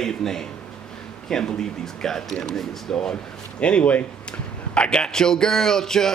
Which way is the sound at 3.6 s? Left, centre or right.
Left.